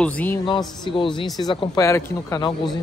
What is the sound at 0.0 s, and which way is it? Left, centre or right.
A man's voice, centre.